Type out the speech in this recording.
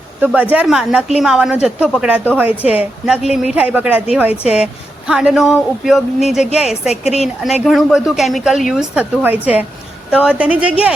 તો બજારમાં નકલી માવાનો જથ્થો પકડાતો હોય છે, નકલી મીઠાઈ પકડાતી હોય છે, ખાંડનો ઉપયોગની જગ્યાએ સેક્રીન અને ઘણું બધું કેમિકલ યુઝ થતું હોય છે. તો તેની જગ્યાએ.